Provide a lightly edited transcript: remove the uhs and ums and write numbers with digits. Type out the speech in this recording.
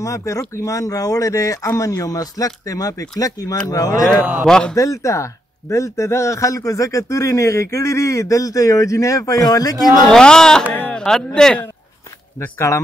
ما په رک ایمان راوړی دی، امن یو مسلک دی، ما په کلک ایمان راوړی دی. دلته دغه خلکو ځکه تورې نیغې کړې دي، دلته یو جینۍ په یو هلک ایمان. حد دی. د کړه.